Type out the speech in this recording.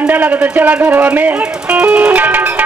ठंडा लगता, चला घरवा में।